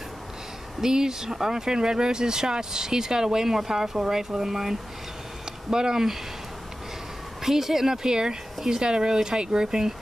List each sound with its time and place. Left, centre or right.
0.7 s speech: centre
7.4 s speech: centre